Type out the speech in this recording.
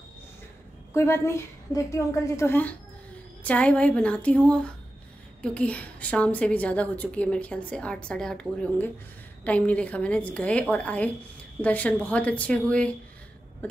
कोई बात नहीं, देखती हूँ अंकल जी तो हैं, चाय वाय बनाती हूँ अब, क्योंकि शाम से भी ज़्यादा हो चुकी है, मेरे ख्याल से 8 साढ़े 8 हो रहे होंगे, टाइम नहीं देखा मैंने। गए और आए, दर्शन बहुत अच्छे हुए।